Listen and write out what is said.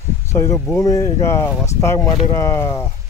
So ಇದು ಭೂಮಿ ಈಗ ಹೊಸ್ದಾಗಿ ಮಾಡಿರೋ.